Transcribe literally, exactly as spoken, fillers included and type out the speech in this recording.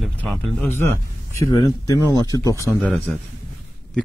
Bir trampolin özü də fikir verin, demək olar ki, doxsan dərəcədir.